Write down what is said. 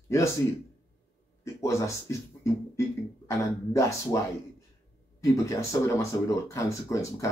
Yuh see, it was a, and that's why people can seh weh dem a seh without consequence, because